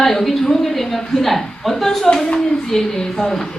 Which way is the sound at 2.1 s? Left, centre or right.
Centre.